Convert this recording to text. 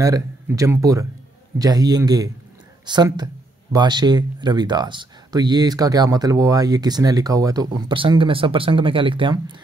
नर जमपुर जाहिएंगे संत भाषे रविदास। तो ये इसका क्या मतलब हुआ, ये किसने लिखा हुआ है? तो प्रसंग में, सब प्रसंग में क्या लिखते हैं हम?